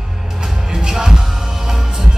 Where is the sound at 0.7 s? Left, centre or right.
Centre.